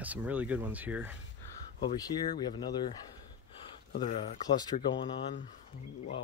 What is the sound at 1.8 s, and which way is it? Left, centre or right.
Speech, centre.